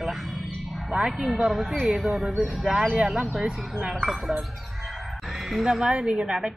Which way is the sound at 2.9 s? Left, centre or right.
Centre.